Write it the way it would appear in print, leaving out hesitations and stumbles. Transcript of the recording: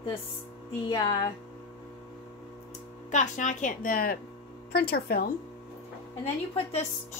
Gosh, now I can't, the printer film. And then you put this